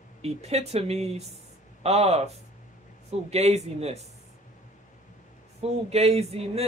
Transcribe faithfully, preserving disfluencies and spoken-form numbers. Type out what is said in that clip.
Epitomes of fugaziness. Fugaziness.